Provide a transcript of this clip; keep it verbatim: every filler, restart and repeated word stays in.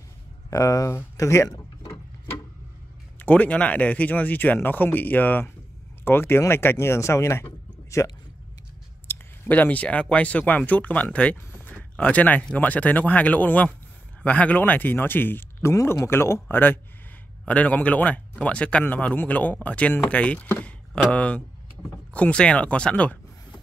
uh, thực hiện cố định nó lại để khi chúng ta di chuyển nó không bị uh, có cái tiếng lạch cạch như đằng sau như này. Chưa? Bây giờ mình sẽ quay sơ qua một chút, các bạn thấy ở trên này các bạn sẽ thấy nó có hai cái lỗ đúng không? Và hai cái lỗ này thì nó chỉ đúng được một cái lỗ ở đây. Ở đây nó có một cái lỗ này, các bạn sẽ căn nó vào đúng một cái lỗ ở trên cái uh, khung xe nó có sẵn rồi.